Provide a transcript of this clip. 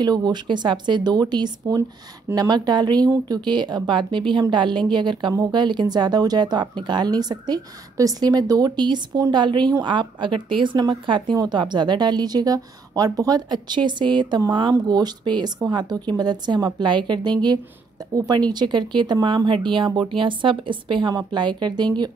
Kilo गोश्त के हिसाब से 2 टीस्पून नमक डाल रही हूँ, क्योंकि बाद में भी हम डाल लेंगे अगर कम होगा, लेकिन ज़्यादा हो जाए तो आप निकाल नहीं सकते, तो इसलिए मैं 2 टीस्पून डाल रही हूँ। आप अगर तेज़ नमक खाते हो तो आप ज़्यादा डाल लीजिएगा। और बहुत अच्छे से तमाम गोश्त पे इसको हाथों की मदद से हम अप्लाई कर देंगे, ऊपर नीचे करके तमाम हड्डियाँ बोटियाँ सब इस पर हम अप्लाई कर देंगे।